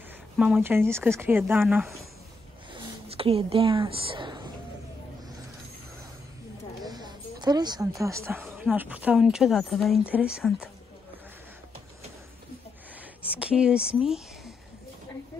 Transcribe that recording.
Mamă, ce-am zis că scrie Dana. Scrie Dance. Interesant asta. N-aș purta-o niciodată, dar e interesant. Excuse me.